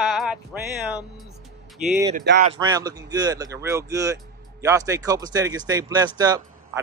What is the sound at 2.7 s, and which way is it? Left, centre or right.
Speech, centre.